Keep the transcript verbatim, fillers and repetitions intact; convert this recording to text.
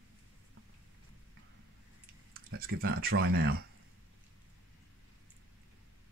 Let's give that a try now.